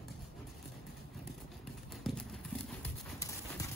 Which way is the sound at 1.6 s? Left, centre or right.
Centre.